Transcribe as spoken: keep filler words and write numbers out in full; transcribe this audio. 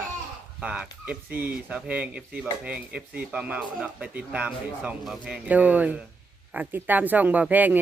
ฝาก เอฟ ซี สาวเพลง เอฟ ซี บ่าวเพลง เอฟ ซี ป้าเมาเนาะไปติดตามให้ช่องบ่าวเพลง โดย ฝากติดตามช่องบ่อแพง.